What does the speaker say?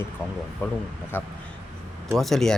ของหลวงพ่อรุ่งนะครับ ตัวเฉลี่ย